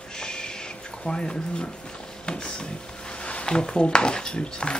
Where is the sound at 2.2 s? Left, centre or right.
Left.